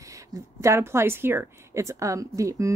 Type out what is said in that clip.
That applies here. It's the